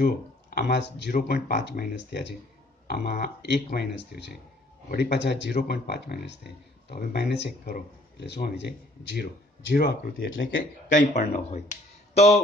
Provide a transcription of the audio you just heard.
જુઓ, આમાં 0.5 માઇનસ થયા છે, આમાં 1 માઇનસ થયું છે, વળી પાછા 0.5 માઇનસ થાય, તો હવે -1 કરો એટલે શું આવી જાય? 0. 0 આકૃતિ એટલે કે કંઈ પણ ન હોય. તો.